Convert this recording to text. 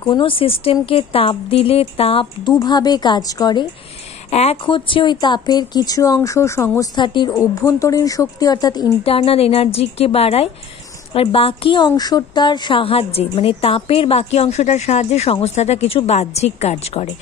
কোনো সিস্টেমকে তাপ দিলে তাপ দুভাবে কাজ করে। এক হচ্ছে ওই তাপের কিছু অংশ সংস্থাটির অভ্যন্তরীণ শক্তি অর্থাৎ ইন্টারনাল এনার্জিকে বাড়ায়, আর বাকি অংশটার সাহায্যে মানে তাপের বাকি অংশটার সাহায্যে সংস্থাটা কিছু বাহ্যিক কাজ করে।